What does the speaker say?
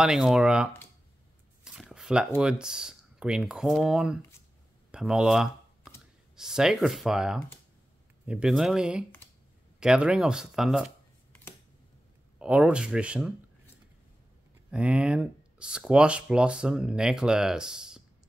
Lightning Aura, Flatwoods, Green Corn, Pamola, Sacred Fire, Ability, Gathering of Thunder, Oral Tradition, and Squash Blossom Necklace.